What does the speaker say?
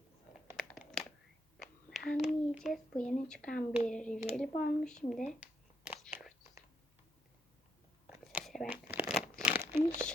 Bundan yiyeceğiz. Bu yeni çıkan bir jelibonmuş şimdi. Sese bak. Hani.